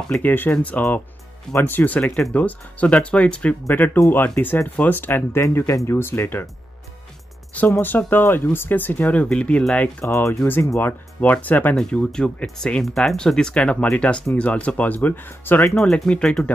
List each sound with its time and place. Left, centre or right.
0.1 s speech: left
8.1 s speech: left; by 10.0 s centre
10.0 s speech: left
10.4 s speech: left
11.7 s speech: centre; by 15.6 s left
15.7 s speech: centre